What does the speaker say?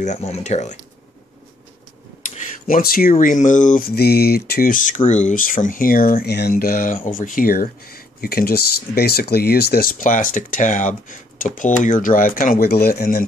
Do that momentarily. Once you remove the two screws from here and over here, you can just basically use this plastic tab to pull your drive, kind of wiggle it, and then